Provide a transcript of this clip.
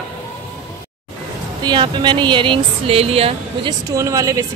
तो यहाँ पे मैंने इयरिंग्स ले लिया, मुझे स्टोन वाले बेसिकली।